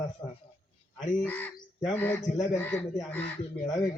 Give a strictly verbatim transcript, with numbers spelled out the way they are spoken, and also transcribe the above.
असणार आणि त्यामुळे जिल्हा बँकेमध्ये आम्ही ते मेळावे.